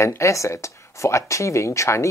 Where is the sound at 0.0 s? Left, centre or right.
Left.